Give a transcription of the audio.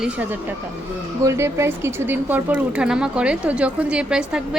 40,000 টাকা। গোল্ডের প্রাইস কিছুদিন পর পর উঠানামা করে, তো যখন যে প্রাইস থাকবে।